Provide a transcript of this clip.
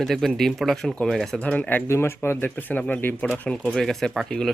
দেখবেন ডিম প্রোডাকশন কমে গেছে। ধরেন 1-2 মাস পরে দেখতেছেন আপনার ডিম প্রোডাকশন কমে গেছে, পাখিগুলো।